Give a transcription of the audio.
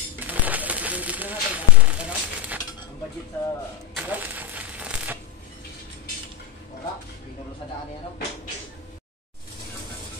Ang budget sa Wala, binulo sa daan niya, no?